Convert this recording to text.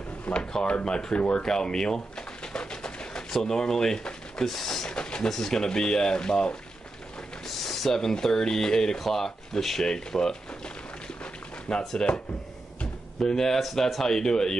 My carb, my pre-workout meal. So normally this is gonna be at about 7:30, 8 o'clock, this shake, but not today. Then that's how you do it.